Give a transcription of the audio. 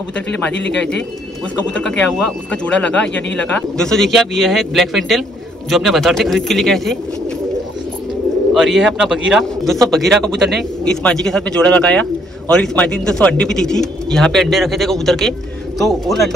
कबूतर के लिए मादी लेके आए थे, उस कबूतर का क्या हुआ, उसका जोड़ा लगा या नहीं लगा। दोस्तों देखिए आप, ये है ब्लैक फैंटेल जो अपने बाजार से खरीद के लेके आए थे, और ये है अपना बगीरा। दोस्तों बगीरा कबूतर ने इस मादी के साथ में जोड़ा लगाया और इस मादी ने दोस्तों अंडे भी दी थी। यहाँ पे अंडे रखे थे कबूतर के, तो उन अंडों।